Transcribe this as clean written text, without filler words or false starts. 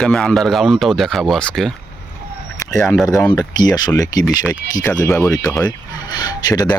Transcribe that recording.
আমি আন্ডারগ্রাউন্ডটাও দেখাবো আজকে। এই আন্ডারগ্রাউন্ডটা কি আসলে, কি বিষয়, কি কাজে ব্যবহৃত হয় সেটা।